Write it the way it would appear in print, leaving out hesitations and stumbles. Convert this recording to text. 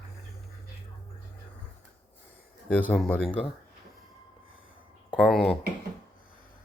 6마리인가? 광어.